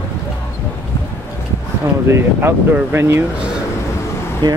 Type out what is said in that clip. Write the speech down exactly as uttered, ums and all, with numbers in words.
Some of the outdoor venues here.